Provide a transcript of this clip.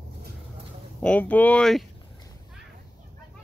Oh boy.